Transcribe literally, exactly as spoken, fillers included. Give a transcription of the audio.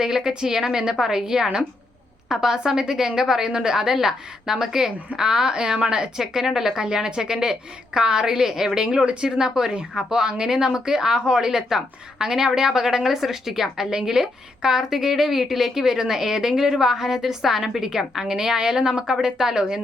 എന്തെങ്കിലുമൊക്കെ ചെയ്യണമെന്ന് പറയുകയാണ്. അപ്പോൾ ആ സമയത്ത് ഗംഗ പറയുന്നുണ്ട്, അതല്ല, നമുക്ക് ആ മണ ചെക്കനുണ്ടല്ലോ, കല്യാണ ചെക്കന്റെ കാറിൽ എവിടെയെങ്കിലും ഒളിച്ചിരുന്നാൽ പോരെ, അപ്പോൾ അങ്ങനെ നമുക്ക് ആ ഹാളിലെത്താം, അങ്ങനെ അവിടെ അപകടങ്ങൾ സൃഷ്ടിക്കാം, അല്ലെങ്കിൽ കാർത്തികയുടെ വീട്ടിലേക്ക് വരുന്ന ഏതെങ്കിലും ഒരു വാഹനത്തിൽ സ്ഥാനം പിടിക്കാം, അങ്ങനെ ആയാലും നമുക്ക് അവിടെ എത്താലോ എന്ന്.